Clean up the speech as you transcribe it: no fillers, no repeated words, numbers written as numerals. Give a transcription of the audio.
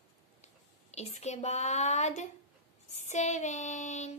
इसके बाद 7।